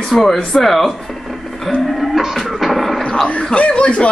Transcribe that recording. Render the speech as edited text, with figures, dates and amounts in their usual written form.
For itself. Can you please?